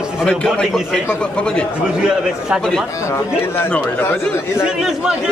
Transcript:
Avec bon technicien. Papa Gueye. Je veux jouer avec Sadio Mané. Non, il a pas dit. Sérieusement.